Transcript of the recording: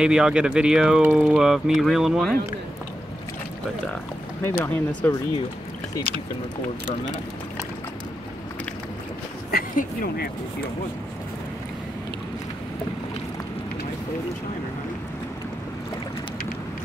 Maybe I'll get a video of me reeling one in. But maybe I'll hand this over to you. See if you can record for a minute. You don't have to if you don't want. Nice little shiner, honey.